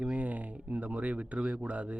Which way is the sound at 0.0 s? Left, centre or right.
Right.